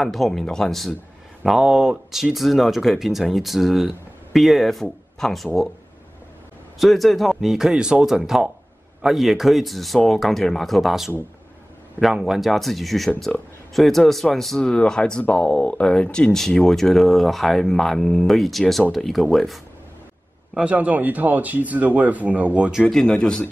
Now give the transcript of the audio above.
半透明的幻视，然后7只呢就可以拼成一只 BAF 胖索尔。所以这一套你可以收整套啊，也可以只收钢铁人马克85，让玩家自己去选择。所以这算是孩之宝近期我觉得还蛮可以接受的一个 Wave。那像这种一套7只的 Wave 呢，我决定呢就是。